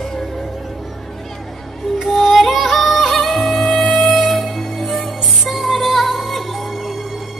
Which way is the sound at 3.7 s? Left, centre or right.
Left.